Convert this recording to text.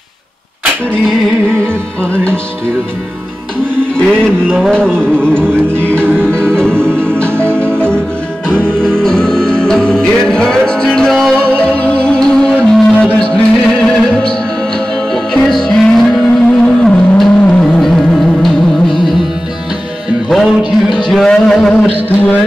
If I'm still in love with you, it hurts to know another's lips will kiss you and hold you just the way.